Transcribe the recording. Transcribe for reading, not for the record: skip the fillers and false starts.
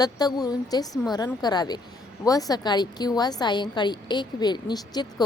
दत्तगुरूंचे स्मरण करावे व सकाळी किंवा सायंकाळी एक वेळ निश्चित.